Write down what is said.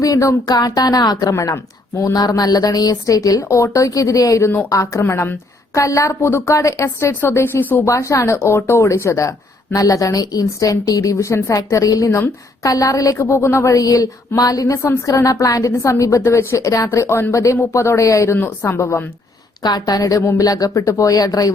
വീണ്ടും കാട്ടാന ആക്രമണം. മൂന്നാർ നല്ലതണ്ണി എസ്റ്റേറ്റിൽ ഓട്ടോയ്ക്കെതിരെയായിരുന്നു ആക്രമണം. കല്ലാർ പുതുക്കാട് എസ്റ്റേറ്റ് സ്വദേശി സുഭാഷാണ് ഓട്ടോ ഓടിച്ചത്. നല്ലതണി instant tea division ഫാക്ടറിയിൽ നിന്നും കല്ലാറിലേക്ക് പോകുന്ന വഴിയിൽ മാലിന്യ സംസ്കരണ പ്ലാന്റിന് സമീപത്ത് വെച്ച് രാത്രി 9:30ഓടെയായിരുന്നു സംഭവം. കാട്ടാനയുടെ മുമ്പിൽ അകപ്പെട്ടു പോയ ഡ്രൈവർ.